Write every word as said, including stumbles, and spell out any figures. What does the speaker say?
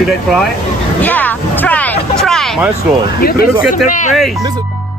Should I try? Yeah, try, try. Maestro. You can Look at their face.